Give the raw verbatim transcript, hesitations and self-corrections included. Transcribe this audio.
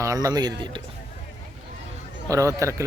കാണണമെന്ന് കരുതിയിട്ട് ഓരോ തിരക്കിൽ.